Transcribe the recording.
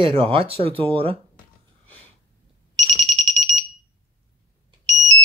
Hard zo te horen.